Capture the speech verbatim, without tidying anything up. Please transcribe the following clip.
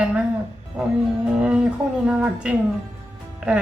นมาก โอ้ยคู่นี้น่ารักจริง